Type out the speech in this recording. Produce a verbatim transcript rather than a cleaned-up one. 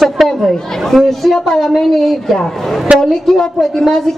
Σεπτέμβρη. Η ουσία παραμένει η ίδια. Το Λύκειο που ετοιμάζει.